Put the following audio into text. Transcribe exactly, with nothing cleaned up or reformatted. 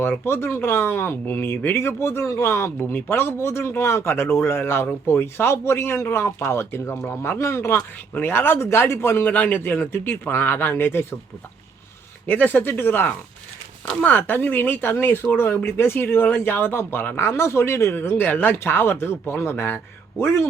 வர போதுன்றான், பூமி வெடிக்க போதுன்றான், பூமி பழக போதுன்றான், கடலூரில் எல்லாரும் போய் சாக போகிறீங்கன்றான், பாவத்தின் சம்பளம் மரணன்றான். இவனை யாராவது காலி பண்ணுங்கடா நேற்று என்னை திட்டிருப்பான். அதான் நேற்றே செத்துட்டான், நேற்றே செத்துட்டுக்கிறான். ஆமாம், தன் வினை தன்னை சூடும். இப்படி பேசிக்கிட்டு இருக்கலாம், சாவ தான் போகிறான். நான் தான் சொல்லிட்டு இருக்கேங்க, எல்லாம் சாவறதுக்கு பிறந்தவன் ஒழுங்கு.